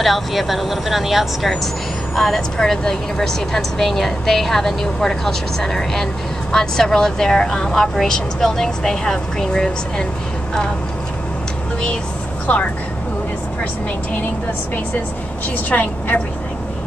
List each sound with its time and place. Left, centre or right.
0.0 s speech: centre
2.1 s a woman's voice: centre
12.5 s speech: left
15.7 s a woman's voice: left